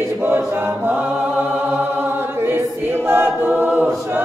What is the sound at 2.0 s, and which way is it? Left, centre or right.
Choir, right.